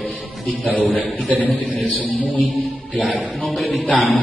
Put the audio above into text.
dictadura y tenemos que tener eso muy claro. No permitamos.